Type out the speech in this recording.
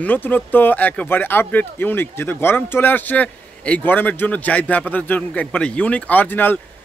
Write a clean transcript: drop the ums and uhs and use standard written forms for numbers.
নতুনত্ব, একেবারে update, unique. যেহেতু গরম চলে আসছে, এই গরমের জন্য জাহিদ ভাই আপনাদের জন্য একবারে ইউনিক অরিজিনাল।